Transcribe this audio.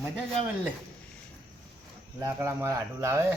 મજા જ આવે ને લે. લાકડા મારા આઢું લાવે.